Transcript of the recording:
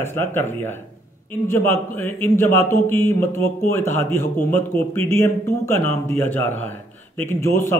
फैसला कर लिया है। इन जमातों की मुतवक्को इत्तेहादी हुकूमत को PDM 2 का नाम दिया जा रहा है, लेकिन जो।